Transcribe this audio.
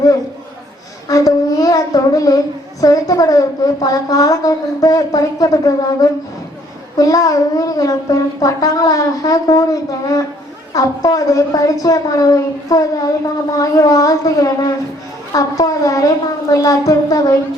அந்த உயிர் அந்த உடலில் செலுத்தப்படுவதற்கு பல காலங்கள் முன்பே படைக்கப்பட்டதாகும். எல்லா உயிர்களும் பெரும் பட்டங்களாக கூடியிருந்தன. அப்போது பரிச்சயமானவை இப்போது அறிமுகமாகி வாழ்ந்துகிறன. அப்போது அறிமுகமில்லாதிருந்தவை.